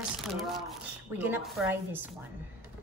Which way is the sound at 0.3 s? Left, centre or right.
Centre.